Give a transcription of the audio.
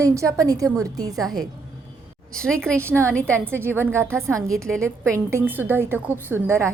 त्यांच्या पण इथे मूर्तीज आहेत. श्रीकृष्ण आणि त्यांचे जीवनगाथा सांगितलेले पेंटिंग सुद्धा इथं खूप सुंदर आहे.